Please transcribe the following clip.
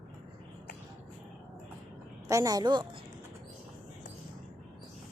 ไปไหนลูก